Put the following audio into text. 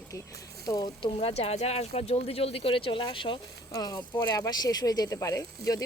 কি। তো তোমরা যারা যারা আসবা জলদি জলদি করে চলে আসো, পরে আবার শেষ হয়ে যেতে পারে যদি।